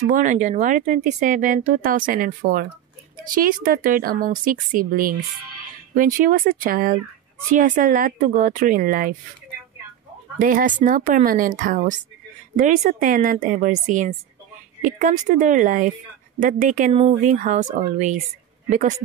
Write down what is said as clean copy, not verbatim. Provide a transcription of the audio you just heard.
Born on January 27, 2004. She is the third among six siblings. When she was a child, she has a lot to go through in life. They has no permanent house. There is a tenant ever since. It comes to their life that they can moving house always because.